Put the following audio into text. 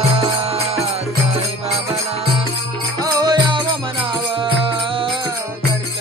साई बाबाला अहो यावं म्हणावं.